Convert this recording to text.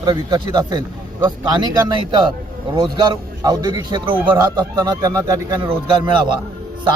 विकसित असेल किंवा स्थानिकांना इथं रोजगार, औद्योगिक क्षेत्र उभं राहत असताना त्यांना त्या ठिकाणी रोजगार मिळावा.